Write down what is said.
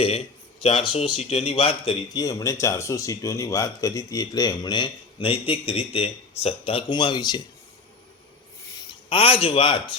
400 સીટોની વાત કરી હતી, એમણે 400 સીટોની વાત કરી હતી એટલે એમણે નૈતિક રીતે સત્તા ગુમાવી છે. આ જ વાત.